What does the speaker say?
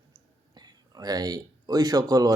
ওই সকল।